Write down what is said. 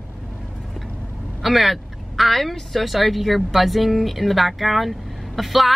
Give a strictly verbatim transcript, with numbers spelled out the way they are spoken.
Oh my god, I'm so sorry if you hear buzzing in the background. A fly.